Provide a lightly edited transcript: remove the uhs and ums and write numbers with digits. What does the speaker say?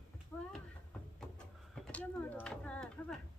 와, 야마도 좋다. 봐봐.